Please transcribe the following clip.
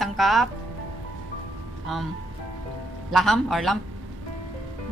Sangkap. Laham or lamb.